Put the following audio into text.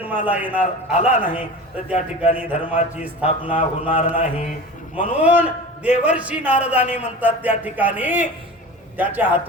जन्माला येणार आला नाही तर त्या ठिकाणी धर्माची स्थापना होणार नाही. म्हणून देवर्षी नारदाने म्हणतात त्या ठिकाणी त्याच्या हात.